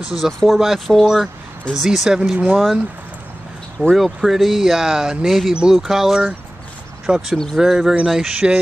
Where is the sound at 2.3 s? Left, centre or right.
Right.